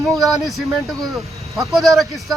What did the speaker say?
కానీ సిమెంట్ తక్కువ ధరకి ఇస్తా.